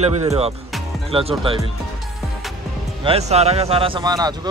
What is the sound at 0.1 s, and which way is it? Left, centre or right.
Speech, right.